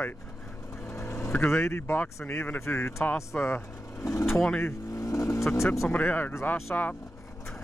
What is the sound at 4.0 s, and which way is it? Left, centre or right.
Speech, left.